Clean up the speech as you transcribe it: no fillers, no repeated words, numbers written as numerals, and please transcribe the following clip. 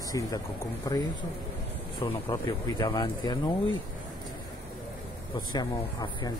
Sindaco compreso, sono proprio qui davanti a noi. Possiamo affiancare.